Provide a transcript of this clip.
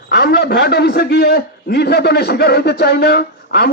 আমরা ভ্যাট অফিসে গিয়ে নির্যাতনের শিকার হইতে চাই না।